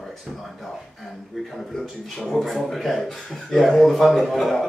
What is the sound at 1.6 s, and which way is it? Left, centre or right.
A man's voice, centre.